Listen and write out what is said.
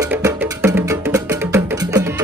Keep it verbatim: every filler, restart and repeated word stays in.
(no speech)